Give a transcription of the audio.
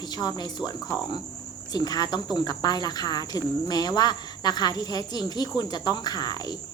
ผิดชอบในส่วนของสินค้าต้องตรงกับป้ายราคา ถึงแม้ว่าราคาที่แท้จริงที่คุณจะต้องขาย